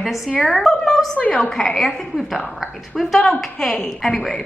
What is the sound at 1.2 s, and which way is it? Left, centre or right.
Speech, left.